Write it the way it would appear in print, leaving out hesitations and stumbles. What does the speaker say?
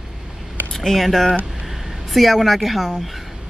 And see y'all when I get home.